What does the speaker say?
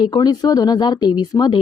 19 व 2023मध्ये.